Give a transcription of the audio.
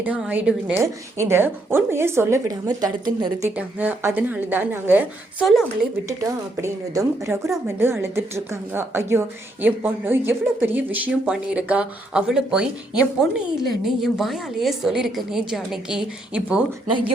தான் ஆயிடுவேன்னு இந்த உண்மையை சொல்ல விடாம தடுத்து நிறுத்திட்டாங்க. அதனால தான் நாங்கள் சொல்லாமலே விட்டுட்டோம் அப்படின்னதும் ரகுராம் வந்து அழுதுட்டு இருக்காங்க. ஐயோ, என் பொண்ணு எவ்வளோ பெரிய விஷயம் பண்ணியிருக்கா, அவளை போய் என் பொண்ணு இல்லைன்னு என் வாயாலேயே சொல்லியிருக்கனே ஜானகி, இப்போ நான்